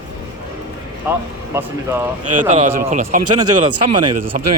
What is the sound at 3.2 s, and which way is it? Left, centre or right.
A man's voice, right.